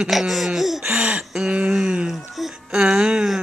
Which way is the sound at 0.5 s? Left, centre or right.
Centre.